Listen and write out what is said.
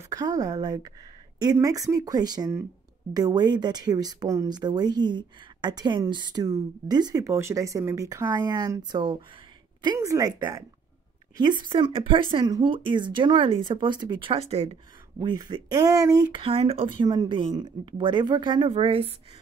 Color. Like, it makes me question the way that he responds, the way he attends to these people, should I say maybe clients or things like that. He's a person who is generally supposed to be trusted with any kind of human being, whatever kind of race,